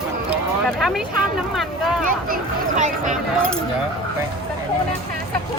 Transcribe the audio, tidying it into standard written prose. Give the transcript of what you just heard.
แต่ถ้าไม่ชอบน้ำมันก็ ไข่สามต้น เดี๋ยวไป สักครู่นะคะสักครู่